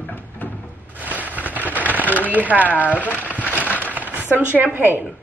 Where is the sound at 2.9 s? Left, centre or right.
Left.